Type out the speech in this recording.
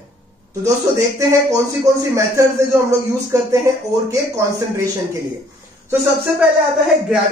तो दोस्तों देखते हैं कौन सी कौन सी मेथड्स है जो हम लोग यूज करते हैं ओर के कॉन्सेंट्रेशन के लिए। तो सबसे पहले आता है।